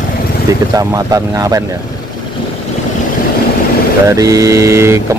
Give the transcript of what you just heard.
Di Kecamatan Ngawen ya. Dari